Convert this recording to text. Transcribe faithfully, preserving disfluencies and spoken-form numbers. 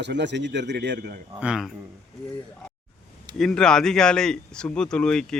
சொன்னால் செஞ்சு தரதுக்கு ரெடியாக இருக்கிறாங்க. ஆ. இன்று அதிகாலை சுப்பு தொழுகைக்கு.